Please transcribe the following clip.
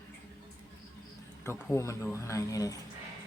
ตัวผู้มันอยู่ข้างในนี่เลย